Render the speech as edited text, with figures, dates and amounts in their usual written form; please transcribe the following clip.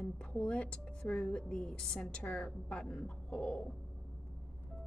And pull it through the center buttonhole.